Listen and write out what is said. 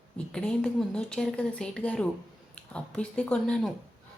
ఇక్కడే ఇంతకు ముందు వచ్చారు కదా సేటు గారు, అప్పు ఇస్తే కొన్నాను.